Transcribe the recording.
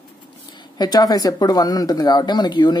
H of S ఎప్పుడు 1 ఉంటుంది కాబట్టి మనకి యూనిట్.